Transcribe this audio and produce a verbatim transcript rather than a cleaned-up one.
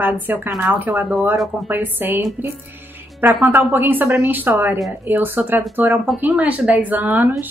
Do seu canal, que eu adoro, acompanho sempre, para contar um pouquinho sobre a minha história. Eu sou tradutora há um pouquinho mais de dez anos.